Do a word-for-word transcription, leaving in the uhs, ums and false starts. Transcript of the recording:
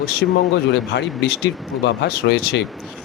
পশ্চিমবঙ্গ জুড়ে ভারী বৃষ্টির পূর্বাভাস রয়েছে।